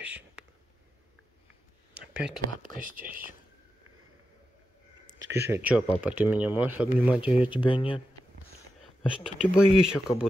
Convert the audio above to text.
Опять лапка здесь. Скажи, что, папа, ты меня можешь обнимать, а я тебя нет? А что ты боишься, как будто?